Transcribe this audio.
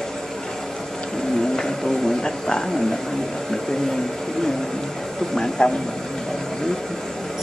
Người ta tu mình đắc quả, mình đã được cái chứng túc mạng thông mà người ta biết.